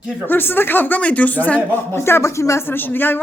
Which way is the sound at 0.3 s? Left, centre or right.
Left.